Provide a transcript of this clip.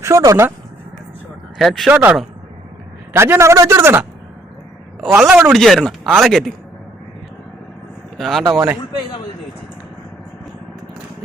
ഷോട്ടോ? Head ഷോട്ടാണോ? Raju അവിടെ വെച്ചു കൊടുത്തണ വള്ളം അവിടെ പിടിച്ചു തരണം ആളെ കയറ്റി. ആണ്ടാ മോനെ.